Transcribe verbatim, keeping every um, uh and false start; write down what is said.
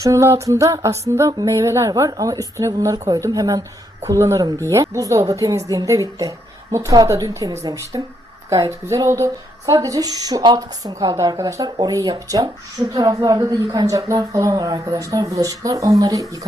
Şunun altında aslında meyveler var ama üstüne bunları koydum. Hemen kullanırım diye. Buzdolabı temizliğim de bitti. Mutfağı da dün temizlemiştim. Gayet güzel oldu. Sadece şu alt kısım kaldı arkadaşlar. Orayı yapacağım. Şu taraflarda da yıkanacaklar falan var arkadaşlar. Bulaşıklar. Onları yıka.